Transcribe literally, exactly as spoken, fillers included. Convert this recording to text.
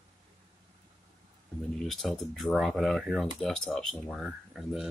And then you just tell it to drop it out here on the desktop somewhere, and then